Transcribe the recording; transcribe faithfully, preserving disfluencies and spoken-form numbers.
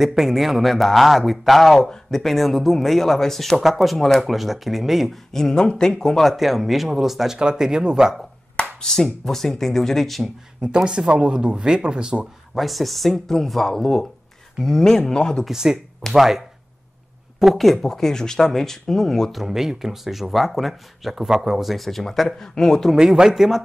Dependendo, né, da água e tal, dependendo do meio, ela vai se chocar com as moléculas daquele meio e não tem como ela ter a mesma velocidade que ela teria no vácuo. Sim, você entendeu direitinho. Então esse valor do V, professor, vai ser sempre um valor menor do que C? Vai. Por quê? Porque justamente num outro meio, que não seja o vácuo, né? Já que o vácuo é a ausência de matéria, num outro meio vai ter matéria.